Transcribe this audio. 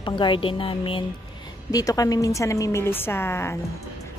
Pang garden namin. Dito kami minsan namimili sa ano,